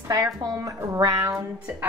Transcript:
Styrofoam round